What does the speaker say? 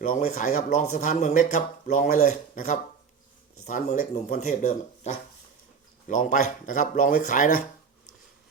ลองไว้ขายครับลองสถานเมืองเล็กครับลองไว้เลยนะครับ สถานเมืองเล็กหนุ่มพรเทพเดิมนะ ลองไปนะครับ ลองไว้ขายนะ